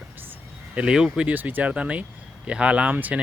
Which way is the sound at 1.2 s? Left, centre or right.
Right.